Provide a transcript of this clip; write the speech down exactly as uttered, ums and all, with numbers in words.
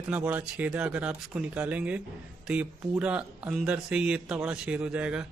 इतना बड़ा छेद है, अगर आप इसको निकालेंगे तो ये पूरा अंदर से ये इतना बड़ा छेद हो जाएगा।